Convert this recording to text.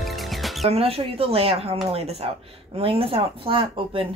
So I'm going to show you the layout, how I'm going to lay this out. I'm laying this out flat, open.